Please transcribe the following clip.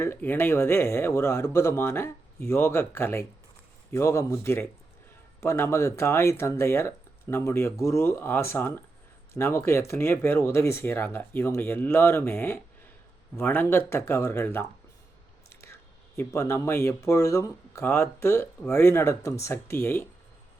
இணைவதே ஒரு அற்புதமான யோகக்கலை, யோக முத்திரை. இப்போ நமது தாய் தந்தையர், நம்முடைய குரு, ஆசான், நமக்கு எத்தனையோ பேர் உதவி செய்கிறாங்க. இவங்க எல்லாருமே வணங்கத்தக்கவர்கள் தான். இப்போ நம்மை எப்பொழுதும் காத்து வழிநடத்தும் சக்தியை